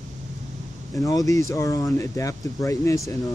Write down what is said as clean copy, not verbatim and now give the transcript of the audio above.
And all these are on adaptive brightness and are